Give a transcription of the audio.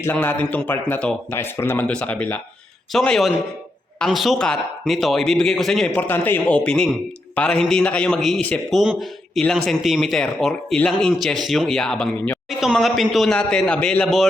Lang natin tong part na to, naka-screw naman doon sa kabila. So ngayon, ang sukat nito, ibibigay ko sa inyo, importante yung opening para hindi na kayo mag-iisip kung ilang centimeter or ilang inches yung iaabang ninyo. Itong mga pinto natin available.